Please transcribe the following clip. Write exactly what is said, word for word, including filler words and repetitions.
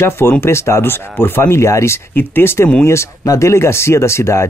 Já foram prestados por familiares e testemunhas na delegacia da cidade.